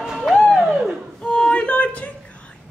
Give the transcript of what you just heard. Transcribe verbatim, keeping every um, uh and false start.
Ay, la chica.